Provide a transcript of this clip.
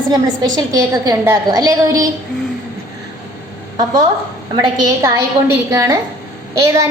നമ്മൾ സ്പെഷ്യൽ കേക്കൊക്കെ ഉണ്ടാക്കും അല്ലേ ഗൗരി? അപ്പോൾ നമ്മുടെ കേക്ക് ആയിക്കൊണ്ടിരിക്കുകയാണ്. ഏതാനും.